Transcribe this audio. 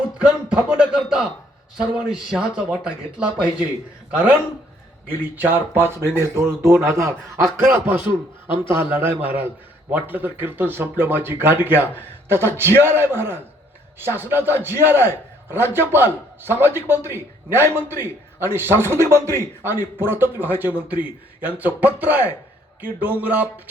उत्खनन थांबवण्याकरता सर्वांनी सिंहाचा वाटा घेतला पाहिजे. कारण गेली 4-5 महिने 2011 पासून आमचा हा लढाई महाराज. वाटलं तर कीर्तन संपलं माझी गाठ घ्या. त्याचा GR आहे महाराज, शासनाचा GR आहे. राज्यपाल, सामाजिक मंत्री, न्यायमंत्री आणि सांस्कृतिक मंत्री आणि पुरातत्व विभागाचे मंत्री यांचं पत्र आहे की डोंगरा.